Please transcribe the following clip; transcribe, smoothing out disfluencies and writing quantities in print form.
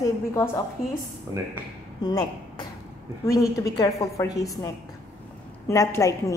Because of his neck. Neck. We need to be careful for his neck. Not like me.